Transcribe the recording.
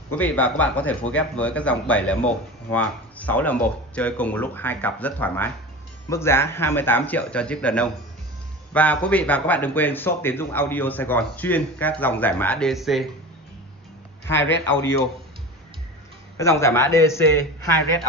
Quý vị và các bạn có thể phối ghép với các dòng 701 hoặc 601, chơi cùng một lúc hai cặp rất thoải mái. Mức giá 28 triệu cho chiếc Denon. Và quý vị và các bạn đừng quên shop Tiến Dung Audio Sài Gòn chuyên các dòng giải mã DC Hi-Res Audio. Các dòng giải mã DC Hi-Res.